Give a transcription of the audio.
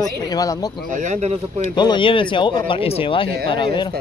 Lleva las motos. Allá donde no se puede entrar. Solo llévese a otro para que se baje para ver.